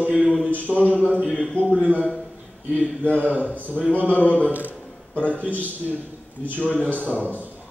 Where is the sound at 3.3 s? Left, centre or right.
Left.